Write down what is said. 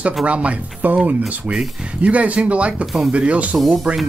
Stuff around my phone this week. You guys seem to like the phone videos, so we'll bring